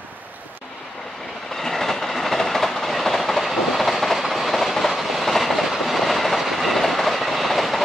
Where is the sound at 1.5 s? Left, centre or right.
Centre.